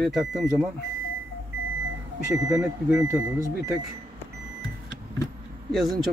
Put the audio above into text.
Taktığım zaman bu şekilde net bir görüntü alıyoruz. Bir tek yazın çok.